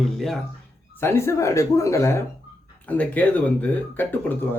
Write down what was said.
இல்லையா? சனி செவ்வாயுடைய குணங்களை அந்த கேது வந்து கட்டுப்படுத்துவார்.